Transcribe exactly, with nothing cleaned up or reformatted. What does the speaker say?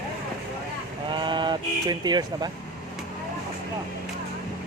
Ah, twenty years na ba?